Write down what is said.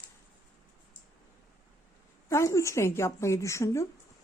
Ben 3 renk yapmayı düşündüm.